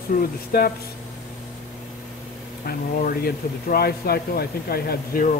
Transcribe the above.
Through the steps, and we're already into the dry cycle. I think I had 0